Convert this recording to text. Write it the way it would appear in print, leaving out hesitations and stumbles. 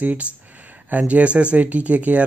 Seeds and JSS ATKKR.